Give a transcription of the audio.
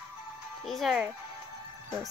These are little